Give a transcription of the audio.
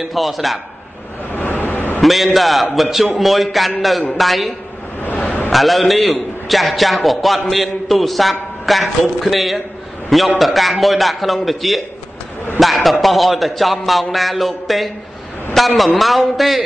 ធម៌ស្ដាប់ មានតែវិទ្យុមួយកាន់នៅដៃ។ ឥឡូវនេះចាស់ចាស់ក៏គាត់មានទូរស័ព្ទកាសគ្រប់គ្នា ញុកតកាសមួយដាក់ក្នុងត្រចៀក ដាក់តប៉ោះឲ្យតែចំម៉ោងណាលោកទេ តាមមួយម៉ោងទេ។